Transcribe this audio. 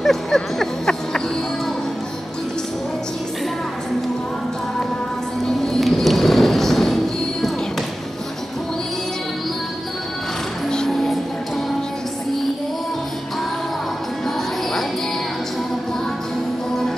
And she ended up, she's just like, what?